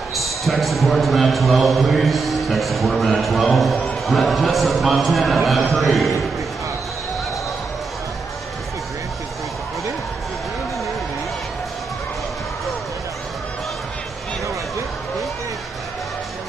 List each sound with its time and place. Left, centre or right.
0.1 s a man's voice: centre